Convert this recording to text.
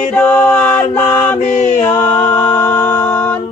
Pangidoan nami on.